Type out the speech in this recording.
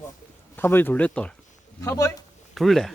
탑의 둘레돌. 탑의? 둘레.